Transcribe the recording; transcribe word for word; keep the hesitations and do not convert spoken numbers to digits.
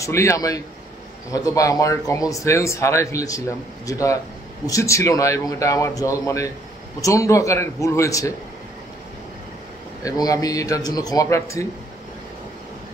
আসলেই আমি হয়তো বা আমার কমন সেন্স হারাই ফেলেছিলাম, যেটা উচিত ছিল না, এবং এটা আমার মানে প্রচণ্ড আকারের ভুল হয়েছে এবং আমি এটার জন্য ক্ষমা প্রার্থী।